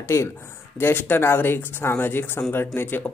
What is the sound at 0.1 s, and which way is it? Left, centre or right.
Speech, left.